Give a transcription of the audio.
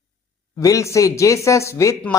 Will see Jesus with.